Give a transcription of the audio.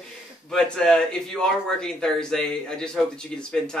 But if you are working Thursday, I just hope that you get to spend time.